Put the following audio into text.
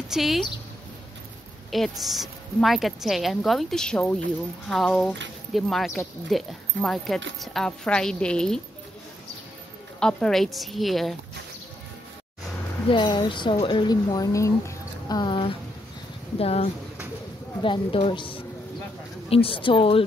City, it's market day. I'm going to show you how the market Friday operates here. There, so early morning, the vendors install.